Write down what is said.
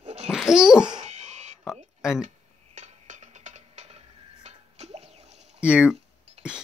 Ooh! And you.